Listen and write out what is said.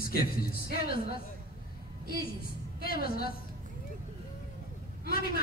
كيف تجلس؟ كيف اجلس؟ يجلس. كيف اجلس؟ ما.